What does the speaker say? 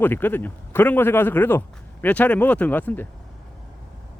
곳 있거든요. 그런 곳에 가서 그래도 몇 차례 먹었던 것 같은데.